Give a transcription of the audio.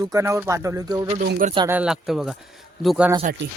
दुकानावर पाठवलं की एवढं डोंगर चढायला लागतं बघा दुकानासाठी.